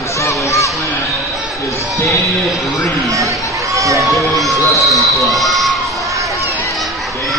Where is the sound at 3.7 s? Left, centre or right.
Right.